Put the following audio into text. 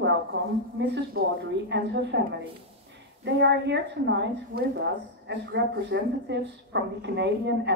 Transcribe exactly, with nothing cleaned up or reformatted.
Welcome Missus Baudry and her family. They are here tonight with us as representatives from the Canadian.